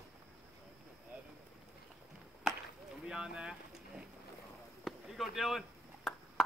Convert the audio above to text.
Don't be on that. Here you go, Dylan.